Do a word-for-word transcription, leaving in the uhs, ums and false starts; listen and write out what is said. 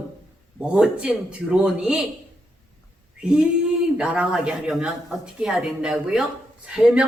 멋진 드론이 휙 날아가게 하려면 어떻게 해야 된다고요? 설명.